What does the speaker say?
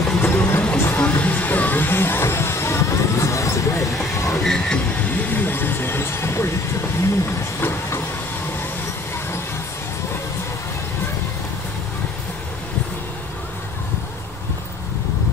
Gets around is feeding his head and hand. Days like today are when he really learns what his great talking means.